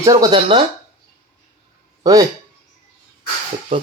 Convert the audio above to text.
विचारू का त्यांना? होय.